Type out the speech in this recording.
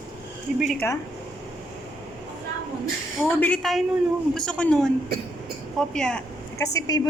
Bibili ka? Lamon. Oo, bili tayo nun. Oh. Gusto ko nun. Kopya. Kasi favorite.